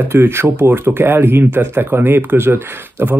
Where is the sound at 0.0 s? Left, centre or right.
Right.